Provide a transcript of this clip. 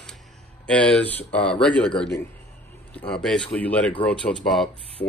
as regular gardening. Basically, you let it grow till it's about 4